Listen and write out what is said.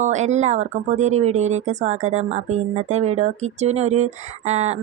എല്ലാവർക്കും പുതിയൊരു വീഡിയോയിലേക്ക് സ്വാഗതം. അപ്പോൾ ഇന്നത്തെ വീഡിയോ കിച്ചുവിനൊരു.